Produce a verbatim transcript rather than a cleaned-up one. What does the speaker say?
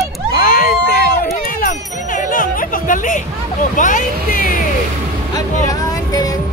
twenty! Oh, hinay lang, hinay lang. Ay, pagdali. Oh, twenty! Ang kay.